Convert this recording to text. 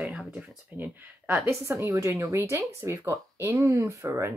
Don't have a different opinion. This is something you will do in your reading. So we've got inference.